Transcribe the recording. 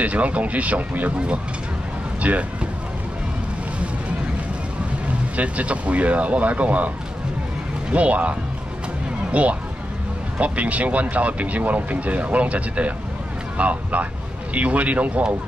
这是阮公司上贵的牛啊，这个，这足贵的啦！我共你讲啊，我冰箱，阮兜的冰箱我拢冰这啊，我拢食这块啊。好，来，优惠你拢看有。